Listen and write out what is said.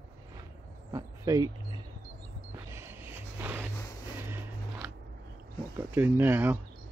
Back feet. What I've got to do now